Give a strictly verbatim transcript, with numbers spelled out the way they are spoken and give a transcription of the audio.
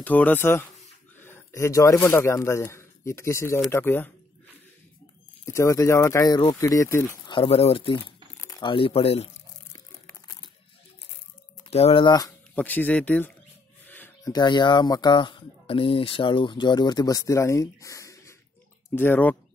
थोडंसं हे ज्वारी पण टाकूया, अंदाजे इतकीशी ज्वारी टाकूया. याच्यावरती ज्यावेळेला काही रोग किडी येतील हरभऱ्यावरती, आळी पडेल, त्यावेळेला पक्षी जे येतील आणि त्या ह्या मका आणि शाळू ज्वारीवरती बसतील आणि जे रोग.